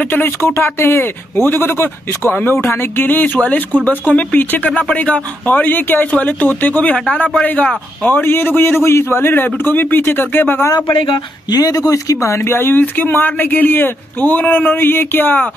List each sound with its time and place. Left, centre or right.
0.1 s speech: left
11.5 s speech: left